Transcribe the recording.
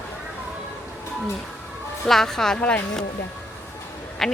นี่ ราคาเท่าไหร่ไม่รู้เดี๋ยว